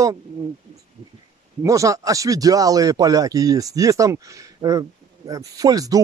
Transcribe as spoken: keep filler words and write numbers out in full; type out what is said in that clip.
Можно ошведялые поляки есть, есть там э, фольсду.